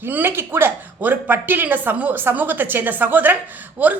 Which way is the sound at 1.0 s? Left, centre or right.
Right.